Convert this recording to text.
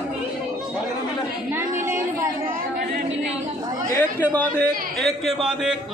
एक के बाद एक, एक के बाद एक।